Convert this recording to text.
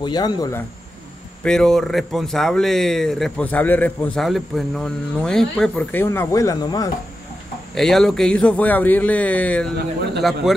Apoyándola. Pero responsable, responsable, responsable, pues no es, pues, porque es una abuela nomás. Ella lo que hizo fue abrirle la puerta.